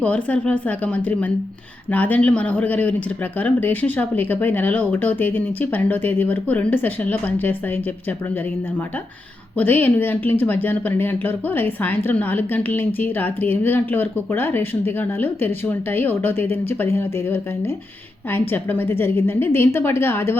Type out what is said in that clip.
పౌర సరఫరా శాఖ మంత్రి నాదెండ్ల మనోహర్ గారు వివరించిన ప్రకారం రేషన్ షాపులు ఇకపై నెలలో 1వ తేదీ నుంచి 12వ తేదీ వరకు రెండు సెషన్లో పనిచేస్తాయని చెప్పడం జరిగిందనమాట. ఉదయం 8 గంటల నుంచి మధ్యాహ్నం 12 గంటల వరకు, అలాగే సాయంత్రం 4 గంటల నుంచి రాత్రి 8 గంటల వరకు కూడా రేషన్ దుకాణాలు తెరిచి ఉంటాయి 1వ తేదీ నుంచి 15వ తేదీ వరకు ఆయన చెప్పడం అయితే జరిగిందండి. దీంతో పాటుగా ఆదివారం.